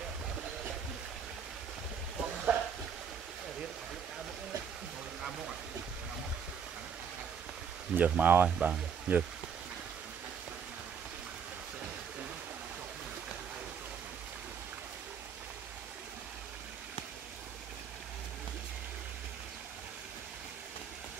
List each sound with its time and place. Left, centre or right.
2.5 s a sound: right
8.0 s speech: right
8.5 s speech: centre